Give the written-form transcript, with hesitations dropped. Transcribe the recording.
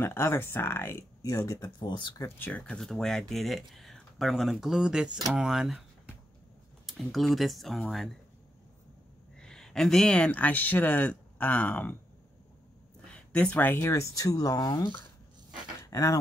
The other side, you'll get the full scripture because of the way I did it. But I'm going to glue this on and glue this on. And then I should have, this right here is too long, and I don't